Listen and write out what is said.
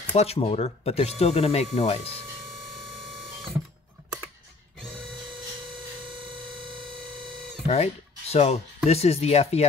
clutch motor, but they're still going to make noise. All right, so this is the